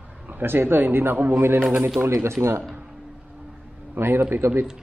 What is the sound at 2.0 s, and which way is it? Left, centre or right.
Speech, right.